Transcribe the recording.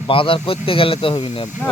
বাজার করতে গেলে তো হবি না।